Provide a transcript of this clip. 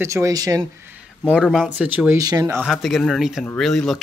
Situation, motor mount situation. I'll have to get underneath and really look.